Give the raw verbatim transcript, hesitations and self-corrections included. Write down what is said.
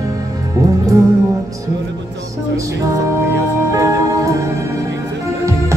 為愛或情受創。